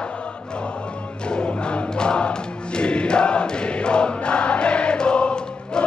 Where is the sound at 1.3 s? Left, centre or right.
Left.